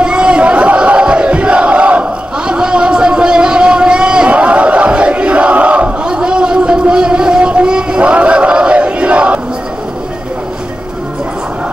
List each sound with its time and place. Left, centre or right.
0.0 s battle cry: centre